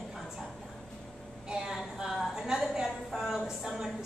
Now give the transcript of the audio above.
Contact them. And another bad referral is someone who